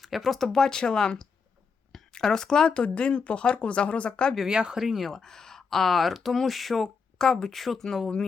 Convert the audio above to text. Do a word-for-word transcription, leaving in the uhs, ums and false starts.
Я просто бачила розклад один по Харкову, загроза кабів, я охреніла. А, тому що каби чутно в.